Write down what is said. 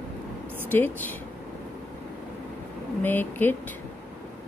Stitch, make it.